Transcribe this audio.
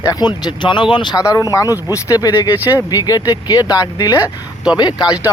এখন জনগণ, সাধারণ মানুষ বুঝতে পেরে গেছে ব্রিগেডে কে ডাক দিলে তবে কাজটা।